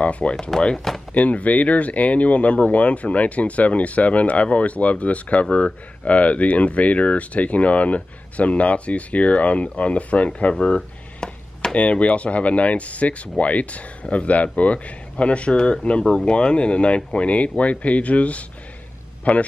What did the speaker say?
Off-white to white. Invaders Annual number 1 from 1977. I've always loved this cover. The Invaders taking on some Nazis here on the front cover. And we also have a 9.6 white of that book. Punisher number 1 in a 9.8 white pages. Punisher